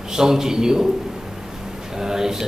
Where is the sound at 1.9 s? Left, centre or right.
Centre.